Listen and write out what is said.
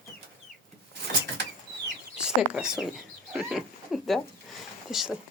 Пішли, красуні. Да? Пішли.